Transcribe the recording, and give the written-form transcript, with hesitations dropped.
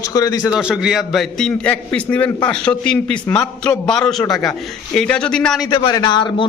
করে দিছে দর্শক রিয়াদ ভাই। এক পিস নেবেন 500, তিন পিস মাত্র 1200 টাকা। এইটা যদি না নিতে পারেন আর মন।